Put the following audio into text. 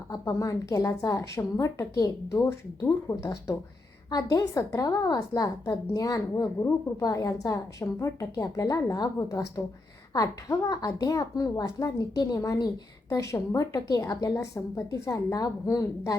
अपमान केल्याचा 100% दोष दूर होत असतो. अध्याय 17वा वाचला तर ज्ञान व गुरुकृपा यांचा 100% आपल्याला लाभ होत असतो. 18वा अध्याय आपण वाचला नित्यनियमाने तर 100% आपल्याला संपत्तीचा लाभ होऊन.